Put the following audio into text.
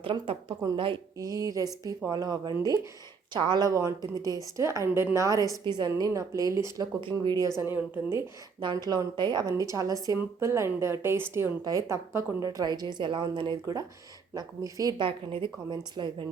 తప్పకుండా ఈ recipe follow అవ్వండి, చాలా బాగుంటుంది టేస్ట్. అండ్ నా రెసిపీస్ అన్నీ నా ప్లేలిస్ట్లో కుకింగ్ వీడియోస్ అని ఉంటుంది, దాంట్లో ఉంటాయి. అవన్నీ చాలా simple and tasty ఉంటాయి. తప్పకుండా ట్రై చేసి ఎలా ఉందనేది కూడా నాకు మీ ఫీడ్బ్యాక్ అనేది కామెంట్స్లో ఇవ్వండి.